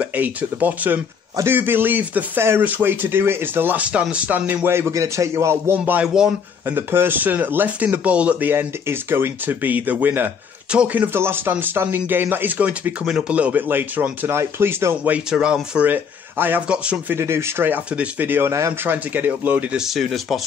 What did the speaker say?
8 at the bottom. I do believe the fairest way to do it is the last stand standing way. We're going to take you out one by one, and the person left in the bowl at the end is going to be the winner. Talking of the last stand standing game, that is going to be coming up a little bit later on tonight. Please don't wait around for it. I have got something to do straight after this video, and I am trying to get it uploaded as soon as possible.